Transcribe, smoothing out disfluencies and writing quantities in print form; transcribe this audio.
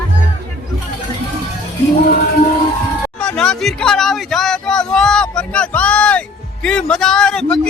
નાસિર ખાન આવી જાય તો જો પ્રકાશભાઈ કી મજા આવે.